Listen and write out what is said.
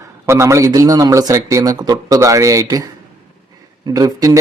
അപ്പോൾ നമ്മൾ ഇതിൽ നിന്ന് നമ്മൾ സെലക്ട് ചെയ്യുന്ന തൊട്ട് താഴെയായിട്ട് ഡ്രിഫ്റ്റിന്റെ